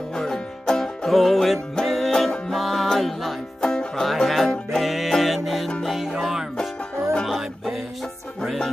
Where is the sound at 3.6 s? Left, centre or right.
Centre.